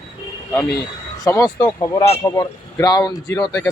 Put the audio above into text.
আমি সমস্ত খবরাখবর গ্রাউন্ড জিরো থেকে।